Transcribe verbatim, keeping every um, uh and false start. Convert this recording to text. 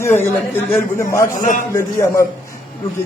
হয়ে গেলাম, কিন্তু এর মধ্যে মাস্ক খুলে দিয়ে আমার রুগী।